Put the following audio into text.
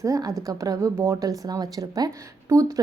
அதுக்கப்புறம் பாட்டில்ஸ்லாம் வச்சுருப்பேன். டூத்.